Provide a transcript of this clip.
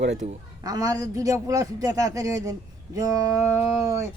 করাই দেবো। আমার দুইটা পোলা সুদ্ধা তাড়াতাড়ি হয়ে দেন। জয়।